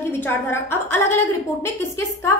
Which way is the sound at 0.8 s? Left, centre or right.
Left.